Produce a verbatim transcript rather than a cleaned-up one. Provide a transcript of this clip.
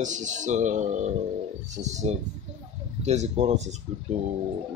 С, с, с тези хора, с които